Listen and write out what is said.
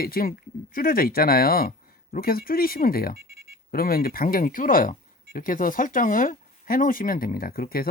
지금 줄여져 있잖아요. 이렇게 해서 줄이시면 돼요. 그러면 이제 반경이 줄어요. 이렇게 해서 설정을 해 놓으시면 됩니다. 그렇게 해서.